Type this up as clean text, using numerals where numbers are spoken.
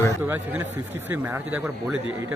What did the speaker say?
তো গাইস, এখানে 53 মেলা যদি একবার বলে দিই, এইটা।